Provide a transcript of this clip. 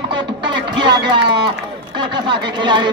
को कलेक्ट किया गया करकसा के खिलाड़ी।